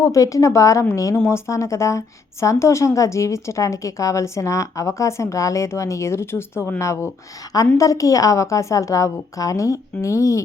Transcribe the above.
నువ్వు పెట్టిన భారం నేను మోస్తాను కదా. సంతోషంగా జీవించటానికి కావలసిన అవకాశం రాలేదు అని ఎదురు చూస్తూ ఉన్నావు. అందరికీ ఆ అవకాశాలు రావు. కానీ నీ